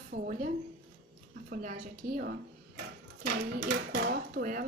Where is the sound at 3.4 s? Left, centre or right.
Right.